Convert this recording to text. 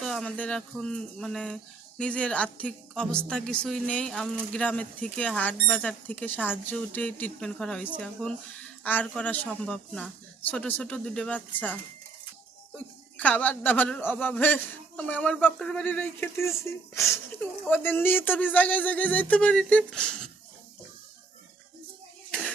তো আমাদের এখন মানে নিজের আর্থিক অবস্থা কিছুই নেই। গ্রামের থেকে হাট বাজার থেকে সাহায্য উঠে ট্রিটমেন্ট করা হয়েছে, এখন আর করা সম্ভব না। ছোট ছোট দুটো বাচ্চা, ওই খাবার দাবারের অভাবে আমি আমার বাপের বাড়ি রেখে দিয়েছি। ওদের নিয়ে তো আমি জায়গায় জায়গায় যাইতে পারিনি।